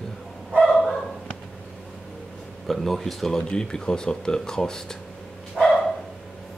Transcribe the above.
But no histology because of the cost.